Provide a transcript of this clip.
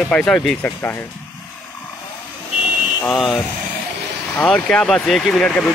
पैसा भी भीग सकता है। और क्या, बस एक ही मिनट का।